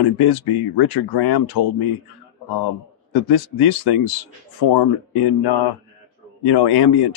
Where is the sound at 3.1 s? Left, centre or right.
Left.